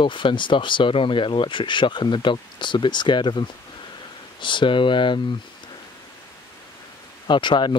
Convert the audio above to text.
All fenced off, so I don't want to get an electric shock, and the dog's a bit scared of them. So I'll try another.